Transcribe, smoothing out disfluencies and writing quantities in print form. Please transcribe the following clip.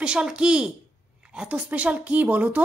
Special কি? এত special কি বলো তো?